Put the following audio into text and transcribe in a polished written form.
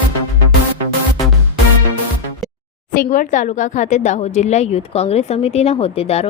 સિંગવડ તાલુકા ખાતે દાહોદ જિલ્લા યુથ કોંગ્રેસ સમિતિના હોદ્દેદારો.